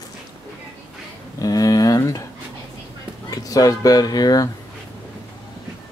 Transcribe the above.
And good sized bed here.